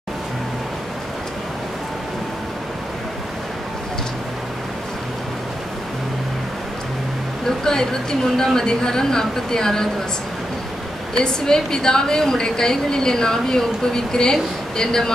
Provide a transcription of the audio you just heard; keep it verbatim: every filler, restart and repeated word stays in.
லூக்கா இருபத்தி மூன்றாம் அதிகாரம் நாற்பத்தி ஆறாவது வசனம். இயேசுவே, பிதாவே, உம்முடைய கைகளில் என் ஆவியை ஒப்புவிக்கிறேன் என்ற.